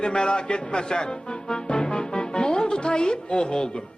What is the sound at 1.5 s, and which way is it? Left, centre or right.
Music, left.